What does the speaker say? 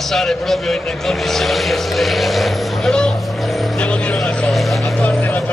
Passare proprio in condizioni estreme. Però devo dire una cosa, a parte la